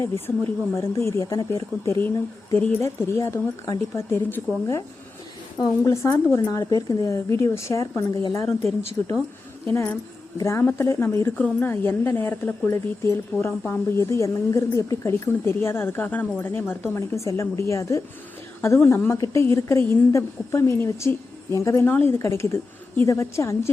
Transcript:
விஷமுறிவு மருந்து. இது எத்தனை பேருக்கும் தெரியல, தெரியாதவங்க கண்டிப்பாக தெரிஞ்சுக்கோங்க. உங்களை சார்ந்து ஒரு 4 பேருக்கு இந்த வீடியோவை ஷேர் பண்ணுங்கள், எல்லாரும் தெரிஞ்சுக்கிட்டோம். ஏன்னா கிராமத்தில் நம்ம இருக்கிறோம்னா எந்த நேரத்தில் குளவி, தேள், பூரான், பாம்பு எது எங்கேருந்து எப்படி கடிக்கும்னு தெரியாது. அதுக்காக நம்ம உடனே மருத்துவமனைக்கும் செல்ல முடியாது. அதுவும் நம்மக்கிட்ட இருக்கிற இந்த குப்பை மேனி வச்சு எங்கே வேணாலும் இது கிடைக்குது. இதை வச்சு 5